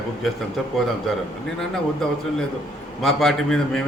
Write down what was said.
Book చేస్తాం sir, పోదాం sir అన్న. నేను అన్నా వద్దు, అవసరం లేదు, మా పార్టీ మీద మేమే.